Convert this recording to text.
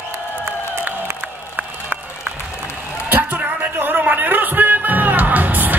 Tak to dáme dohromady, rozbijeme!